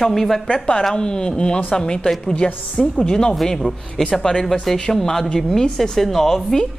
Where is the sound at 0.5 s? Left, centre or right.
Left; by 6.6 s centre.